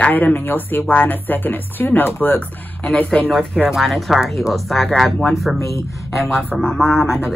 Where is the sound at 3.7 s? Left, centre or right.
Centre.